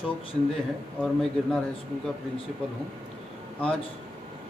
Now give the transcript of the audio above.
अशोक शिंदे है और मैं गिरनार हाई स्कूल का प्रिंसिपल हूँ। आज।